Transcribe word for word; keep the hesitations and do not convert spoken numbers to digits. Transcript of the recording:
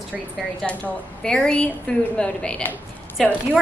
Treats, very gentle, very food motivated. So if you are